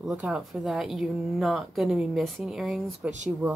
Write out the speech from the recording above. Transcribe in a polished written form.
Look out for that. You're not going to be missing earrings, but she will